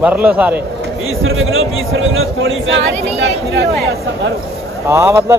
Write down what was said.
भर लो सारे। 20 रुपए किलो, 20 रुपए किलो, थोड़ी सारे नहीं, 1 किलो है। सब भरो। हाँ मतलब।